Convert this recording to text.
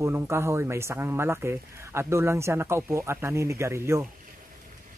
Punong kahoy, may sakang malaki, at doon lang siya nakaupo at naninigarilyo.